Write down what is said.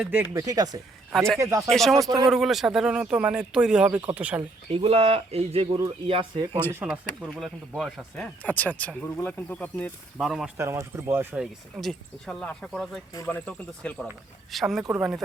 দেখবে, ঠিক আছে? দেখে যাচাই আচ্ছা, এই সমস্ত গরুগুলো সাধারণত মানে তৈরি হবে কত সালে? এগুলা এই যে গরুর ই আছে, কন্ডিশন আছে, গরুগুলা কিন্তু বয়স আছে, হ্যাঁ? আচ্ছা আচ্ছা। গরুগুলা কিন্তু আপনার 12 মাস 13 মাস করে বয়স হয়ে গেছে। জি। ইনশাল্লাহ আশা করা যায় কোরবানিতেও কিন্তু সেল করা যাবে। সামনে কোরবানি।